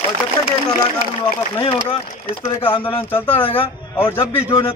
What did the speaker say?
और जब तक ये काला कानून वापस नहीं होगा, इस तरह का आंदोलन चलता रहेगा। और जब भी जो।